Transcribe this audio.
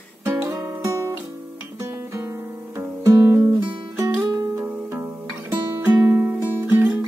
(no speech)